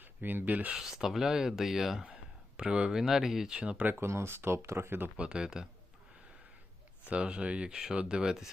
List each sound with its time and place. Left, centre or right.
0.0 s speech: right
0.8 s speech: centre
2.6 s speech: centre
2.9 s speech: centre
3.8 s speech: right
4.0 s speech: right
5.1 s speech: right
7.1 s speech: right